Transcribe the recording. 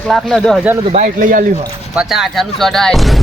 લાખ ને 10,000 નું તો બાઈક લઈ આલ્યું. 50,000 નું ચઢાય.